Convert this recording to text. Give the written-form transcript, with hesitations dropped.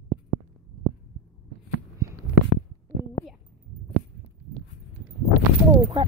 And yeah. Oh crap.